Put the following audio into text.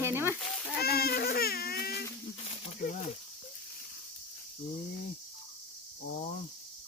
Ib, ob.